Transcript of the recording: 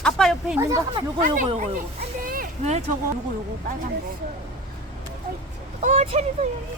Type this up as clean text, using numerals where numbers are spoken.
아빠 옆에 있는 거. 요거 요거 요거 요거. 왜 저거? 요거 요거 빨간 거. 어, 체리도 여기.